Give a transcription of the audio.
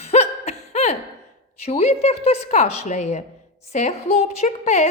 Чуєте, хтось кашляє? Це хлопчик.